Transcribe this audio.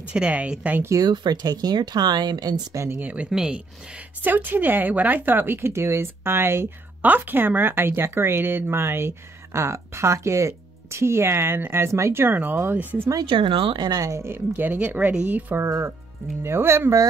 Today. Thank you for taking your time and spending it with me. So today, what I thought we could do is off camera, I decorated my PocketTN as my journal. This is my journal, and I am getting it ready for November.